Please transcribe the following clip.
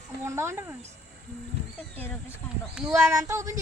ఉండవంట friends. 50 rupees కొంటాం. నువ్వు అదంతా ఓపెన్.